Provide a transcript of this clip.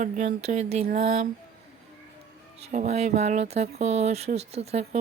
পর্যন্তই দিলাম। সবাই ভালো থাকো, সুস্থ থাকো।